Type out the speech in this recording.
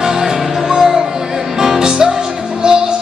In the whirlwind, searching for lost.